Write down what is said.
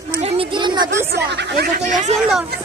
Transmitir en noticias. Eso estoy haciendo.